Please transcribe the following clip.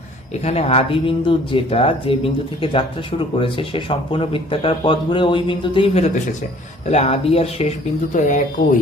এখানে আদি বিন্দু যেটা, যে বিন্দু থেকে যাত্রা শুরু করেছে, সে সম্পূর্ণ বৃত্তাকার পথ ঘুরে ওই বিন্দুতেই ফেরত এসেছে। তাহলে আদি আর শেষ বিন্দু তো একই।